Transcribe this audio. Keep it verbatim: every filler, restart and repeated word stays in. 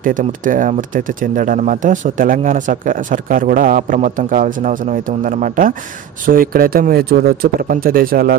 అయితే మృతి మృతి అయితే చెందాడు అనమాట. సో తెలంగాణ సర్కార్ కూడా అప్రమత్తం కావాల్సిన అవసరం అయితే ఉందన్నమాట. సో ఇక్కడైతే మీరు చూడవచ్చు, ప్రపంచ దేశాల.